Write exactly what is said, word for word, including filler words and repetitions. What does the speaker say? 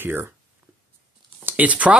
Here. It's probably